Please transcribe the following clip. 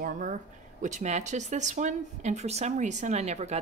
Warmer, which matches this one, and for some reason I never got